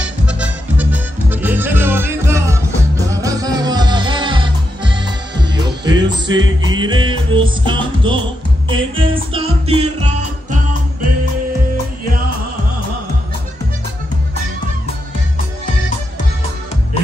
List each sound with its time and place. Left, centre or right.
0.0 s music: centre